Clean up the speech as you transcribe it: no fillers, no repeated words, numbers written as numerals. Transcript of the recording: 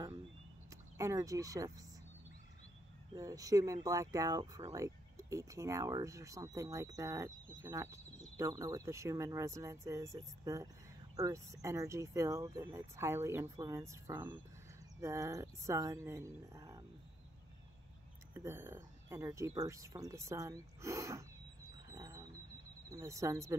Energy shifts. The Schumann blacked out for like 18 hours or something like that. If you're not, don't know what the Schumann resonance is, it's the Earth's energy field, and it's highly influenced from the sun and the energy bursts from the sun. And the sun's been